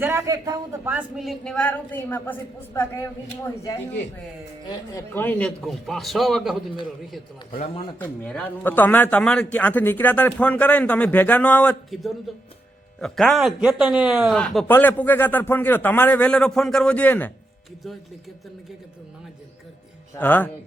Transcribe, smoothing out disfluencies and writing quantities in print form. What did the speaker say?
જરાક એક થાવું તો 5 મિનિટની વાર હતી, એમાં પછી પુષ્પા કે બીજ મોહી જાય કે. એ કઈ નથી કહું, 5-6 વાગ્યા સુધી મેરો રીહે તમારે. ભલા માણસ કઈ મેરાનું. તો તમે તમારે ક્યાંથી નીકળ્યા તારે ફોન કરાય ને, તમે ભેગા ન આવત. કીધો ને તો. કા કે તને પલે પૂગે ગયા તારે ફોન કર્યો, તમારે વેલેરો ફોન કરવો જોઈએ ને. કીધો એટલે કેતનને કે તું ના જન કર દે. હા.